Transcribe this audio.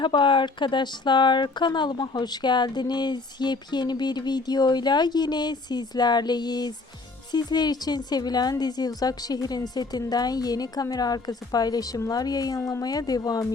Merhaba arkadaşlar, kanalıma hoş geldiniz. Yepyeni bir videoyla yine sizlerleyiz. Sizler için sevilen dizi Uzak Şehir'in setinden yeni kamera arkası paylaşımlar yayınlamaya devam.